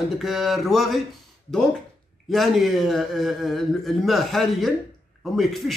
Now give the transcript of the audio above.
عندك الرواغي. Donc يعني الماء حاليا ما يكفيش.